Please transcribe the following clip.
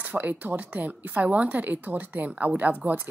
For a third term. If I wanted a third term, I would have got.